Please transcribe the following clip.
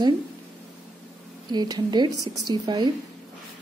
865।